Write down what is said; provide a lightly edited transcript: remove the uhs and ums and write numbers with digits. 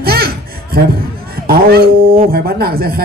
ใคร เอา ใผมานั่งใส่ใคร